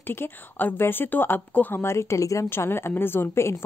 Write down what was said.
ठीक है। और वैसे तो आपको हमारे Telegram channel Amazon पे।